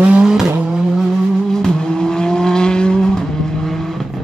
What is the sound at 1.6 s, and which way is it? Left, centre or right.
Vehicle, centre.